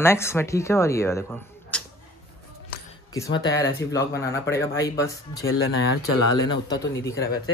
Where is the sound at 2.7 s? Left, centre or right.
Left.